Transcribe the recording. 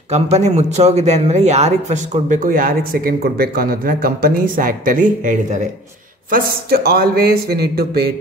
Company ಮುಚ್ಚೋಗಿದೆ ಅಂದಮೇಲೆ ಯಾರಿಗೆ first ಕೊಡಬೇಕು, ಯಾರಿಗೆ ಸೆಕೆಂಡ್ ಕೊಡಬೇಕು ಅನ್ನೋದನ್ನ ಕಂಪನೀಸ್ ಆ್ಯಕ್ಟಲ್ಲಿ ಹೇಳಿದ್ದಾರೆ. First always we need to pay.